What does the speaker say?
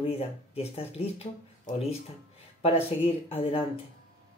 Vida y estás listo o lista para seguir adelante.